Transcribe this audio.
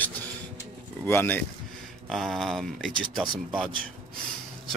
Run it, it just doesn't budge. So